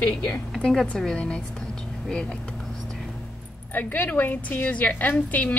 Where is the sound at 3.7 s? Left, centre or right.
Left.